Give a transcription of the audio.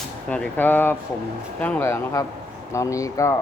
สวัสดีครับผมช่างแหลมนะครับ ตอนนี้ก็